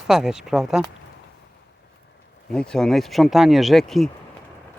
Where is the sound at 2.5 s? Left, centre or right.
Centre.